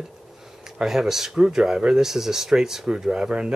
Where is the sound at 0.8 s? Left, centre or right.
Centre.